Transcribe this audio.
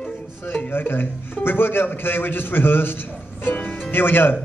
In C, okay. We've worked out the key, we just rehearsed. Here we go.